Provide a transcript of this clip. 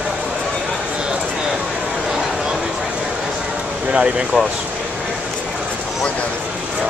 You're not even close. I'm pointing at it.